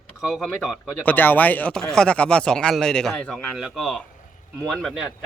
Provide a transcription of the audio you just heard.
เขาไม่ถอดเขาจะ ก็จะเอาไว้ก็เท่ากับว่าสองอันเลยเดี๋ยวก่อน ใช่สองอันแล้วก็ม้วนแบบเนี้ย